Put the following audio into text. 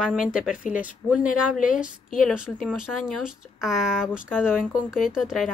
Normalmente perfiles vulnerables, y en los últimos años ha buscado en concreto atraer a